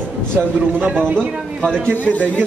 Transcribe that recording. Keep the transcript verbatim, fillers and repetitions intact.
Sendromuna bağlı hareket ve denge